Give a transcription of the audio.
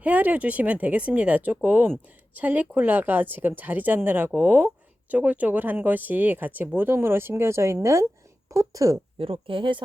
헤아려 주시면 되겠습니다. 조금 샬리콜라가 지금 자리 잡느라고 쪼글쪼글한 것이 같이 모둠으로 심겨져 있는 포트 이렇게 해서.